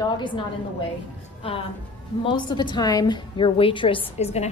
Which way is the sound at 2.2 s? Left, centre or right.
Centre.